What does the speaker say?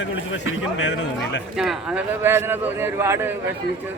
വിളിച്ചപ്പോൾ ശരിക്കും വേദന തോന്നിയില്ലേ? അതൊക്കെ വേദന തോന്നി, ഒരുപാട് വിഷമിച്ചു.